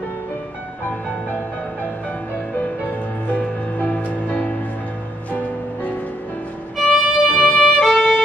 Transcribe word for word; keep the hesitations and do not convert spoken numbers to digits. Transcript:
(no speech)